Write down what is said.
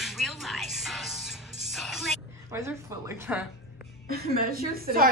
Real life. Why is her foot like that? Imagine she was sitting.